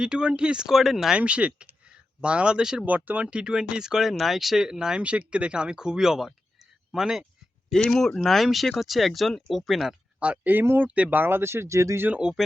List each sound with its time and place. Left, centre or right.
0.0 s speech: centre
0.7 s speech: centre
1.1 s speech: right
2.8 s speech: right
3.2 s speech: centre
5.0 s speech: right
7.7 s speech: centre
10.2 s speech: right
11.1 s speech: right
12.2 s speech: centre